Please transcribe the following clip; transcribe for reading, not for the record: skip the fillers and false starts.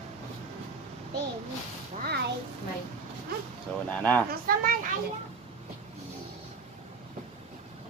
Thanks. Bye. Bye. So, nana. Nasa man ayaw.